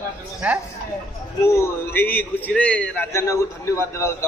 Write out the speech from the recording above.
ମୁଁ ଏଇ ଖୁସିରେ ରାଜନକୁ ଧନ୍ୟବାଦ ଦେବାକୁ।